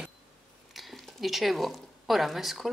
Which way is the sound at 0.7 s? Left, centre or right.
Centre.